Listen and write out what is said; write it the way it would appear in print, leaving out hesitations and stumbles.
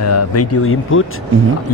video input.